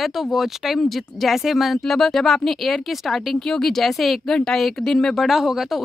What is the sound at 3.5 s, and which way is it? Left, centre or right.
Speech, centre.